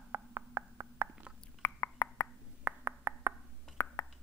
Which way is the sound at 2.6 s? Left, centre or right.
Right.